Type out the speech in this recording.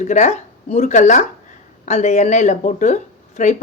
இருக்கிற முறுக்கெல்லாம் அந்த எண்ணெயில் போட்டு ஃப்ரை.